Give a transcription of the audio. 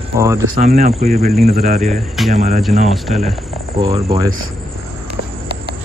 और जो सामने आपको ये बिल्डिंग नज़र आ रही है, ये हमारा जिन्ना हॉस्टल है फॉर बॉयज़।